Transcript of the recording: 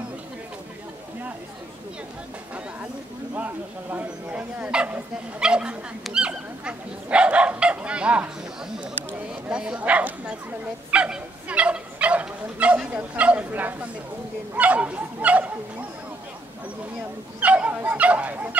Aber alle Hunde, ja, aber man muss einfach wissen, dass sie auch oftmals verletzen. Und nicht jeder kann da so locker mit umgehen wie du. Ich zum Beispiel nicht. Und die Mia muss ich falsch.